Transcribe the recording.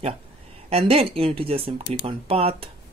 Yeah, and then you need to just click on path.